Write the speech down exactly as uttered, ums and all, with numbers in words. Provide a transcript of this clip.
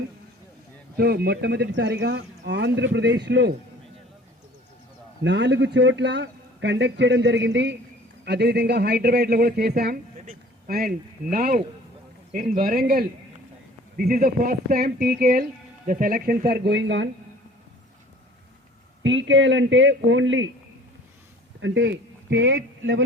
So మొట్టమొదటిసారిగా ఆంధ్రప్రదేశ్లో నాలుగు చోట్ల కండక్ట్ చేయడం జరిగింది. అదేవిధంగా హైదరాబాద్లో కూడా చేశాం. And now in Warangal, this is the first time T K L, the selections are going on. T K L అంటే ఓన్లీ అంటే స్టేట్ లెవెల్.